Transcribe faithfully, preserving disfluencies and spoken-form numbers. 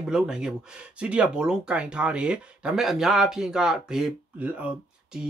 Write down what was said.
မလုပ်နိုင်ခဲ့ဘူး။ City ကဘောလုံးကင်ထားတယ်။ဒါပေမဲ့အများအပြားကဘယ်ဒီ